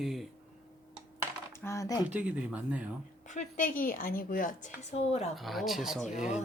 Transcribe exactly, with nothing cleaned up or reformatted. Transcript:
아, 네. 풀떼기들이 많네요. 풀떼기 아니고요. 채소라고 아, 채소. 하지요. 예.